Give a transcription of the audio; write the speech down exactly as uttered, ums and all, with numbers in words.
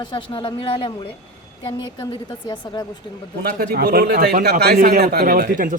प्रशासनाला मिळाल्यामुळे त्यांनी एकंदरीतच या सगळ्या गोष्टींबद्दल पुन्हा कधी बोलवलं जाईल का? काय आपण आपण दिलेल्या उत्तरावरती सांगण्यात आलेलं आहे? त्यांचं.